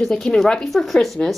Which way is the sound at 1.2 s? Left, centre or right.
Left.